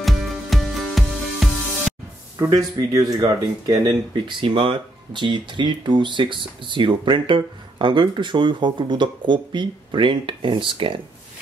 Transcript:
Today's video is regarding Canon Pixma G3260 printer. I'm going to show you how to do the copy, print and scan.